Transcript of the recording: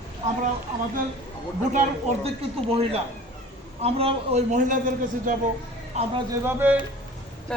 আমরা আমাদের ভোটার অর্ধেক কিন্তু মহিলা, আমরা ওই মহিলাদের কাছে যাব। আমরা যেভাবে।